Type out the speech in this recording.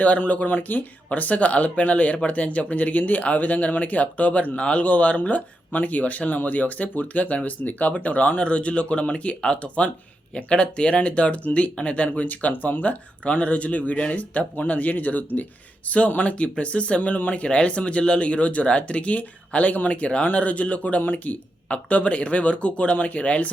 వారంలో కూడా మనకి వరుసగా అల్పపీడనాలు ఏర్పడతాయని చెప్పడం జరిగింది. ఆ విధంగా మనకి అక్టోబర్ 4వ వారంలో మనకి వర్షాలు నమోదు వస్తే పూర్తిగా కనిపిస్తుంది. కాబట్టి రానున్న రోజుల్లో కూడా మనకి ఆ తుఫాన్ ఎక్కడ తీరాన్ని దాటుతుంది అనే దాని గురించి కన్ఫామ్గా రానున్న రోజుల్లో వీడియో అనేది తప్పకుండా అందజేయడం జరుగుతుంది. సో మనకి ప్రస్తుత సమయంలో మనకి రాయలసీమ జిల్లాలో ఈరోజు రాత్రికి, అలాగే మనకి రానున్న రోజుల్లో కూడా మనకి అక్టోబర్ 20 వరకు కూడా మనకి రాయలసీమ.